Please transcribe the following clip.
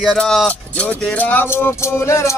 రా జ్యోతిరావు పూలే.